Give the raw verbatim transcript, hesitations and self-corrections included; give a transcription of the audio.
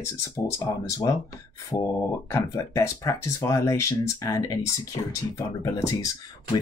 It supports ARM as well for kind of like best practice violations and any security vulnerabilities.